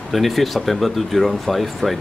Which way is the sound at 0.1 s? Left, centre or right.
Centre.